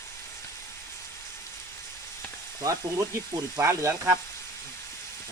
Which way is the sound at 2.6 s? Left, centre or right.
Right.